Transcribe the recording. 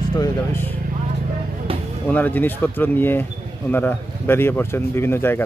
নষ্ট হয়ে যাবে। ওনারা জিনিসপত্র নিয়ে ওনারা বেরিয়ে পড়ছেন বিভিন্ন জায়গা।